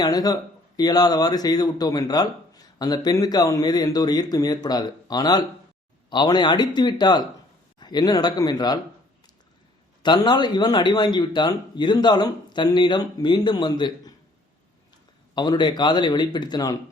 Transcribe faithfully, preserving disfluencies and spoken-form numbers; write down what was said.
அணுக இயலாதவாறு செய்து விட்டோம் என்றால் அந்த பெண்ணுக்கு அவன் மீது எந்த ஒரு ஈர்ப்பும் ஏற்படாது. ஆனால் அவனை அடித்து விட்டால் என்ன நடக்கும் என்றால், தன்னால் இவன் அடிவாங்கி விட்டான், இருந்தாலும் தன்னிடம் மீண்டும் வந்து அவனுடைய காதலை வெளிப்படுத்தினான்.